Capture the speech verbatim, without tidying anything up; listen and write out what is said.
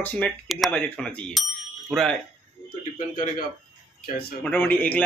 Approximate कितना budget होना चाहिए पूरा? वो तो डिपेंड करेगा आप कैसा। मोटा मोटी एक लाख।